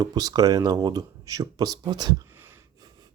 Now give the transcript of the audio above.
Упускає нагоду, щоб поспати.